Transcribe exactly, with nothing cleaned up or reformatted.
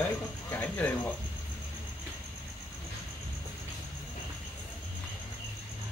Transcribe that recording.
Có chảy đều ạ.